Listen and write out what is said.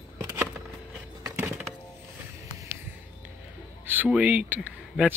Sweet. That's